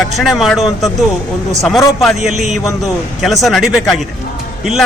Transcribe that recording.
ರಕ್ಷಣೆ ಮಾಡುವಂಥದ್ದು ಒಂದು ಸಮರೋಪಾದಿಯಲ್ಲಿ ಈ ಒಂದು ಕೆಲಸ ನಡಿಬೇಕಾಗಿದೆ. ಇಲ್ಲ.